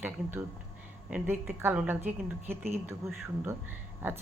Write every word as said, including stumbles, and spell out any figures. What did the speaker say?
এটা কিন্তু দেখতে কালো লাগছে, কিন্তু খেতে কিন্তু খুব সুন্দর। আচ্ছা।